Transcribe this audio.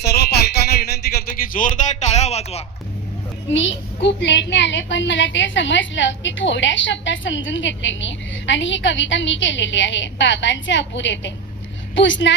सर्व पालकांना विनंती करतो की जोरदार टाळ्या वाजवा. मी खूप लेटने आले, पण मला ते समजलं की थोड्या शब्दात समजून घेतले मी आणि ही कविता मी केलेली आहे, बाबांचे अपुरे प्रेम. पुसणार.